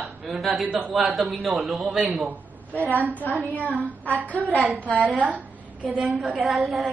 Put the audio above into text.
Me voy un ratito a jugar a dominó, luego vengo. Pero Antonio, ¿has cobrado el paro? Que tengo que darle de